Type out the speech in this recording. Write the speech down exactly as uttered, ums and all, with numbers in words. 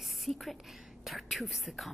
Secret Tartuffes.